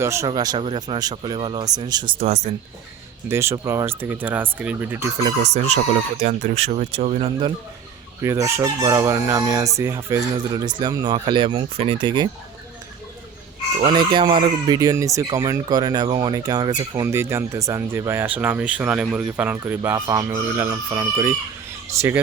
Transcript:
দর্শক, আশা করি আপনারা সকলে ভালো আছেন, সুস্থ আছেন। দেশ ও প্রবাস থেকে যারা আজকের এই ভিডিওটি ফলো করছেন সকলের প্রতি আন্তরিক শুভেচ্ছা অভিনন্দন। প্রিয় দর্শক, বরাবর আমি আছি হাফেজ নজরুল ইসলাম, নোয়াখালী এবং ফেনী থেকে। তো অনেকে আমার ভিডিওর নিচে কমেন্ট করেন এবং অনেকে আমার কাছে ফোন দিয়ে জানতে চান যে ভাই আসলে আমি সোনালী মুরগি পালন করি বা ফার্মে মুরগি লালন পালন করি, সেক্ষেত্রে।